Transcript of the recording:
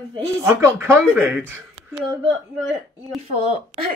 I've got COVID. You got your four.